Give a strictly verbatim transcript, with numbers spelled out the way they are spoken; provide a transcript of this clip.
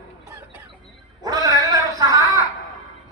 ಹುಡುಗರೆಲ್ಲರೂ ಸಹ.